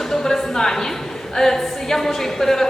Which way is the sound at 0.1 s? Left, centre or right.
Centre.